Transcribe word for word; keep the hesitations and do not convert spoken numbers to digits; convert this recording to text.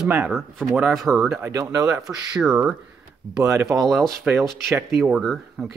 Matter from what I've heard. I don't know that for sure, but if all else fails, check the order. Okay.